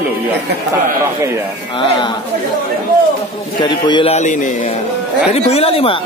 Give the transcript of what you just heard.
Lho iya, sangat ya. Ah. Dari Boyolali nih ya. Dari Boyolali, Mak.